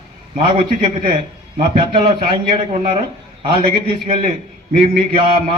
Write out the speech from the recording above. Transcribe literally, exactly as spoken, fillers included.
మాకు వచ్చి చెప్తే మా పెద్దలు సాయం చేయడానికి ఉన్నారు. వాళ్ళ దగ్గర తీసుకెళ్ళి మీ మీకు ఆ- మా.